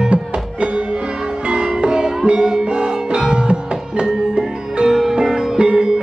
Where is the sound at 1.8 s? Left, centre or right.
Right.